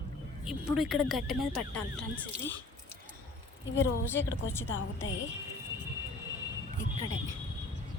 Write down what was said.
ఇప్పుడు ఇక్కడ గట్టి మీద పెట్టాలి ఫ్రెండ్స్. ఇవి రోజు ఇక్కడికి వచ్చి తాగుతాయి ఇక్కడే.